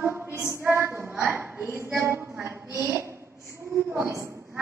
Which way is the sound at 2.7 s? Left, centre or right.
Right.